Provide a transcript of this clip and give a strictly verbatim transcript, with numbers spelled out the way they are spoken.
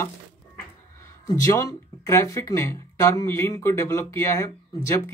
John क्रैफिक ने term लीन को develop किया है, जबकि।